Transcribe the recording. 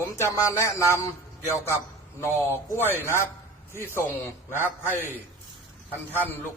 ผมจะมาแนะนำเกี่ยวกับหน่อกล้วยนะครับ ที่ส่งนะครับให้ ท่านลูก